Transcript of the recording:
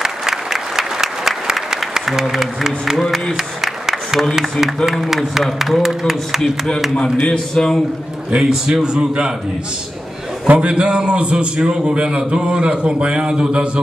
Senhoras e senhores, solicitamos a todos que permaneçam em seus lugares. Convidamos o senhor governador, acompanhado das